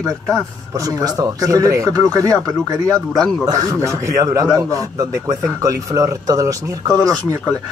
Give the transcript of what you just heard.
Libertad. Por supuesto, siempre. ¿Qué peluquería? Peluquería Durango, cariño. Peluquería Durango, donde cuecen coliflor todos los miércoles. Todos los miércoles.